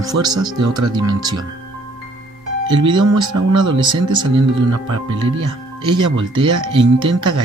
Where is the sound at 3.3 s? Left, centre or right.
Right.